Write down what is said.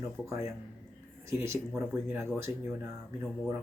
Na po kayang sinisikmura po yung ginagawa sa inyo na minumura.